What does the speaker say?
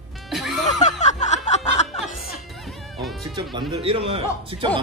직접 만들 이름을 직접.